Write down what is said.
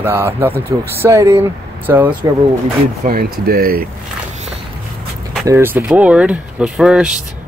Nothing too exciting, so let's go over what we did find today. There's the board, but first,